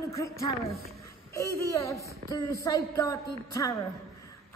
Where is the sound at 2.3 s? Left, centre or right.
Centre.